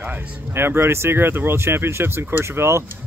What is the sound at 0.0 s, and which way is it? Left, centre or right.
Speech, right.